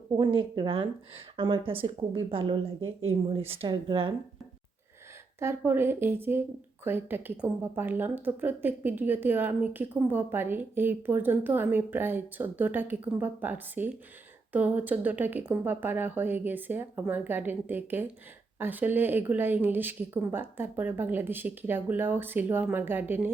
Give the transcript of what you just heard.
অনেক গ্রান, আমার কাছে খুবই ভালো লাগে এই মরিচটার গ্রান। তারপরে এই যে কয়েকটা কিকুম্বা পারলাম। তো প্রত্যেক ভিডিওতেও আমি কিকুম্বা পারি। এই পর্যন্ত আমি প্রায় 14টা কিকুম্বা পারছি। তো 14টা কিকুম্বা পারা হয়ে গেছে আমার গার্ডেন থেকে। আসলে এগুলা ইংলিশ কিকুম্বা, তারপরে বাংলাদেশি ক্ষীরাগুলাও ছিল আমার গার্ডেনে।